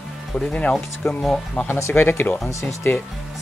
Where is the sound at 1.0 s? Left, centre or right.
Centre.